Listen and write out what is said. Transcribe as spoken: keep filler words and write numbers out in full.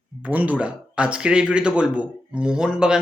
বন্ধুরা, আজকের এই ভিডিওতে বলবো মোহনবাগান।